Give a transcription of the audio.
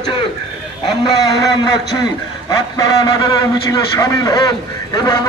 আমরা আহ্বান রাখছি, আপনারা আমাদের এই মিছিলে সামিল হন এবং।